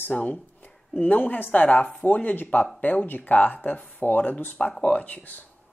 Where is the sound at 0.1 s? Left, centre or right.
Left.